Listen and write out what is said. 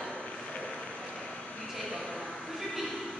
Okay, you take over now. Who's your feet?